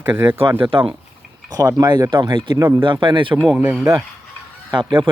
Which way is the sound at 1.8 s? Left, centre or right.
Right.